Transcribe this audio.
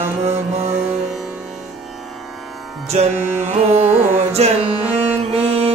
मम जन्मोजन्मी.